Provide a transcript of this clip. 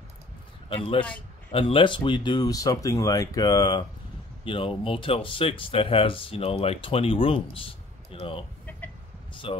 Unless we do something like, you know, Motel 6 that has, you know, like 20 rooms, you know. So.